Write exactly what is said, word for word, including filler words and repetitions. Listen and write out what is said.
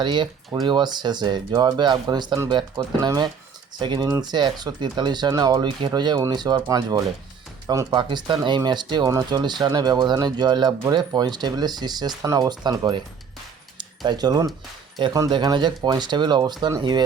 হারিয়ে কুড়ি ওভার শেষে। জবাবে আফগানিস্তান ব্যাট করতে নেমে সেকেন্ড ইনিংসে একশো তেতাল্লিশ রানে অল উইকেট হয়ে যায় উনিশ ওভার পাঁচ বলে এবং পাকিস্তান এই ম্যাচটি উনচল্লিশ রানে ব্যবধানে জয়লাভ করে পয়েন্টস টেবিলের শীর্ষস্থানে অবস্থান করে। তাই চলুন, এখন দেখে নেওয়া যাক পয়েন্টস টেবিল অবস্থান। ইউএস।